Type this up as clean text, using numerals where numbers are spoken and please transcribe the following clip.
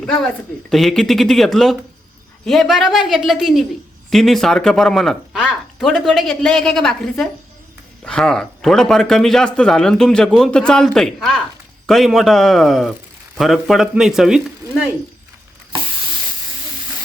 गव्हाचं पीठ. तर हे किती किती घेतलं? हे बरोबर घेतलं तिन्ही बी. तिन्ही सारख्या प्रमाणात? हा, थोडं थोडं घेतलं एक एका भाकरीचं. हा, थोडंफार कमी जास्त झालं ना तुमच्याकडून तर चालतंय. हा. काही मोठा फरक पडत नाही चवीत. नाही.